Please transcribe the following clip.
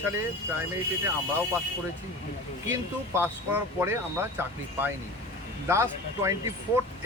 সালে প্রাইমারি টেটে আমরাও পাস করেছি, কিন্তু পাস করার পরে আমরা চাকরি পাইনি। লাস্ট 24।